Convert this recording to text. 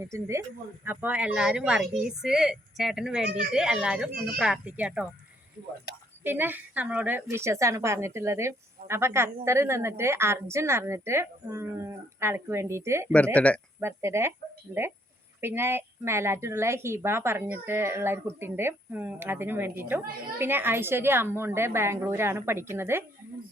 പറഞ്ഞിട്ടുണ്ട്. അപ്പോൾ എല്ലാവരും വർഗീസ് ചേട്ടന് വേണ്ടിയിട്ട് എല്ലാവരും ഒന്ന് പ്രാർത്ഥിക്കുക കേട്ടോ. പിന്നെ നമ്മളോട് വിശ്വസാണ് പറഞ്ഞിട്ടുള്ളത്. അപ്പൊ ഖത്തറിൽ നിന്നിട്ട് അർജുൻ അറിഞ്ഞിട്ട് ആൾക്ക് വേണ്ടിയിട്ട് ബർത്ത്ഡേ. ബർത്ത്ഡേ ഉണ്ട്. പിന്നെ മേലാറ്റൂരുള്ള ഹിബ പറഞ്ഞിട്ട് ഉള്ള ഒരു കുട്ടിയുണ്ട്, അതിനു വേണ്ടിയിട്ടും. പിന്നെ ഐശ്വര്യ അമ്മുണ്ട്, ബാംഗ്ലൂരാണ് പഠിക്കുന്നത്.